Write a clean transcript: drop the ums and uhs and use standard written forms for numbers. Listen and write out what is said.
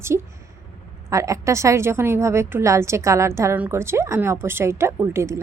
আর একটা সাইড যখন এইভাবে একটু লালচে কালার ধারণ করছে, আমি অপর সাইডটা উল্টে দিলাম।